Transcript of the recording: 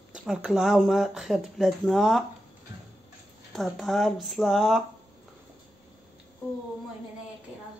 تبارك الله هما خير بلادنا، بطاطا، البصله. ومهم هنايا كاينه.